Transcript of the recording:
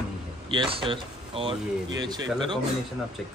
Yes sir, और ये check colour करो, कॉम्बिनेशन आप चेक।